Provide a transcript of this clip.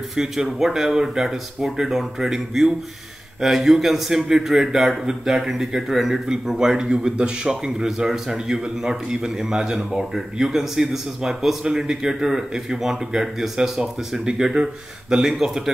Future, whatever that is supported on TradingView, you can simply trade that with that indicator and it will provide you with the shocking results and you will not even imagine about it. You can see this is my personal indicator. If you want to get the access of this indicator, the link of the